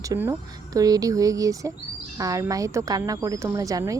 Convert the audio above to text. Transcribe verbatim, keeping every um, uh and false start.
জন্য। তো রেডি হয়ে গিয়েছে। আর মাহি তো কান্না করে, তোমরা জানোই।